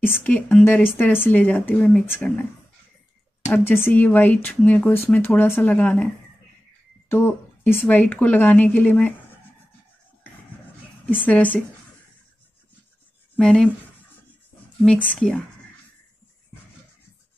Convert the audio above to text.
इसके अंदर इस तरह से ले जाते हुए मिक्स करना है। अब जैसे ये वाइट मेरे को इसमें थोड़ा सा लगाना है, तो इस वाइट को लगाने के लिए मैं इस तरह से मैंने मिक्स किया।